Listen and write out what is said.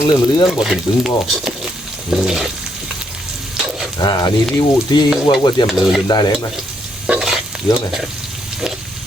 เรื่องบ่ตึงตึงบ่ นี่ที่ว่าเตรียมเลยเริ่มได้แล้วนะ เรื่องไหน